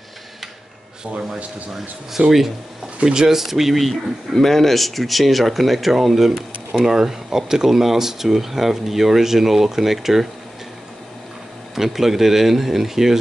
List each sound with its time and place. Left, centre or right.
2.2 s speech: right; by 10.2 s centre
11.7 s speech: centre